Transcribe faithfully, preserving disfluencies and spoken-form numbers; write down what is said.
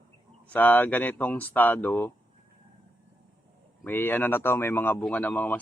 Sa ganitong estado, may ano na to, may mga bunga na mga.